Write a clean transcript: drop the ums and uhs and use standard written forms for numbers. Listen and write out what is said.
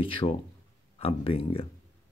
Ciò avvenga.